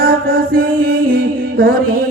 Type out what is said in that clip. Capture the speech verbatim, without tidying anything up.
খুশি করি।